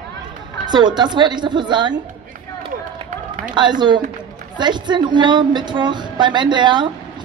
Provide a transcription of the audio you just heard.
So, das wollte ich dafür sagen. Also 16 Uhr Mittwoch beim NDR.